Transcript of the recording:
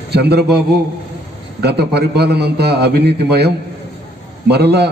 చంద్రబాబు గత పరిపాలనంతా అవినీతిమయం, మరలా.